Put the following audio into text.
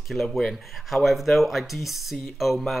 Win. However, though, I do see Oman.